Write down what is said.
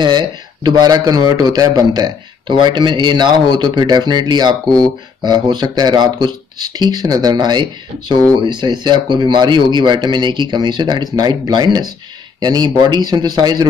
है दोबारा कन्वर्ट होता है, बनता है। तो विटामिन ए ना हो तो फिर डेफिनेटली आपको हो सकता है रात को ठीक से नज़र ना आए। सो इससे आपको बीमारी होगी विटामिन ए की कमी से, that is night blindness. यानी बॉडी सिंथेसाइज।